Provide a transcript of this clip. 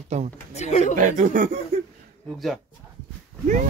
सकता हूँ। रुक जा।